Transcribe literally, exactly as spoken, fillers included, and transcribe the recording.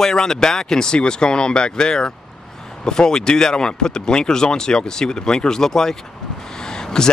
Way around the back and see what's going on back there. Before we do that, I want to put the blinkers on so y'all can see what the blinkers look like, because